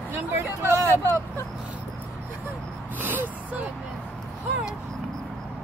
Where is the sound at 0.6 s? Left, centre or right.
Right.